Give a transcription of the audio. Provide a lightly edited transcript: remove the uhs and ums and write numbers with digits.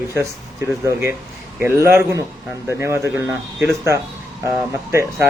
Wishes ತಿಳಿಸಿದವ್ರಿಗೆ ಎಲ್ಲರಿಗೂ ನಾನು ಧನ್ಯವಾದಗಳನ್ನ ತಿಳಿಸ್ತಾ ಮತ್ತೆ.